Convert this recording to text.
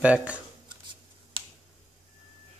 Back.